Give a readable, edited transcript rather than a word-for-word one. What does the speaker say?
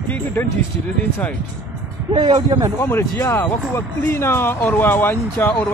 Ke dentist inside. Yeah, yeah, man, wa mo dzhia wa cleaner or wa ntsha or.